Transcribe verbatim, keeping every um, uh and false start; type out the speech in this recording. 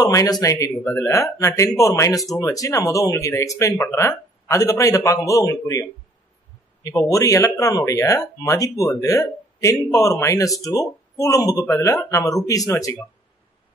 Minus நைன்டீனுக்கு பதிலா நான் ten power minus டூன்னு வச்சு நான் முதல் உங்களுக்கு இதை எக்ஸ்பிளைன் பண்றேன். அதுக்கப்புறம் இதை பார்க்கும்போது உங்களுக்கு புரியும். இப்போ ஒரு எலக்ட்ரானுடைய மதிப்பு வந்து ten power minus two கூலும்புக்கு பதிலாக நம்ம ருபீஸ்னு வச்சுக்கலாம்.